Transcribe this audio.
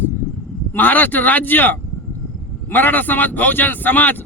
महाराष्ट्र राज्य मराठा समाज, बहुजन समाज.